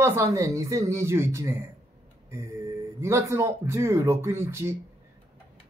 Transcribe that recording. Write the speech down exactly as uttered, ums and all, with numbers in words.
さんねんにせんにじゅういちねん、えー、にがつのじゅうろくにち。